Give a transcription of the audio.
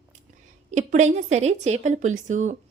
ఎప్పుడైనా సరే చేపల పులుసు.